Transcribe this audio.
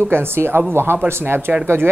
You can see अब वहाँ पर स्नैपचैट का जो है।